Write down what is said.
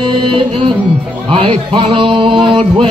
I followed.